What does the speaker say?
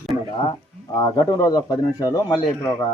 ఆ ఘటన రోజు ఒక 10 నిమిషాలు, మళ్ళీ ఇప్పుడు ఒక.